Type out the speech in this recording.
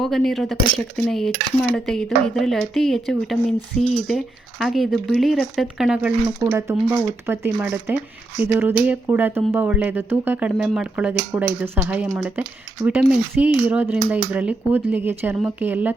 ರೋಗ ನಿರೋಧಕ ಶಕ್ತಿನ ಹೆಚ್ಚು ಮಾಡುತ್ತೆ ಇದು. ಇದರಲ್ಲಿ ಅತಿ ಹೆಚ್ಚು ವಿಟಮಿನ್ ಸಿ ಇದೆ. ಹಾಗೆ ಇದು ಬಿಳಿ ರಕ್ತದ ಕಣಗಳನ್ನು ಕೂಡ ತುಂಬ ಉತ್ಪತ್ತಿ ಮಾಡುತ್ತೆ. ಇದು ಹೃದಯಕ್ಕೆ ಕೂಡ ತುಂಬ ಒಳ್ಳೆಯದು. ತೂಕ ಕಡಿಮೆ ಮಾಡ್ಕೊಳ್ಳೋದಕ್ಕೆ ಕೂಡ ಇದು ಸಹಾಯ ಮಾಡುತ್ತೆ. ವಿಟಮಿನ್ ಸಿ ಇರೋದ್ರಿಂದ ಇದರಲ್ಲಿ ಕೂದಲಿಗೆ, ಚರ್ಮಕ್ಕೆ ಎಲ್ಲ.